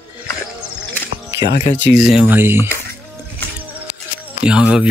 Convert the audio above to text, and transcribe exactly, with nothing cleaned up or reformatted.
क्या क्या चीज़ें हैं भाई यहाँ का।